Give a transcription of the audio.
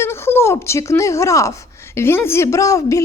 Хлопчик не грав. Він зібрав біля.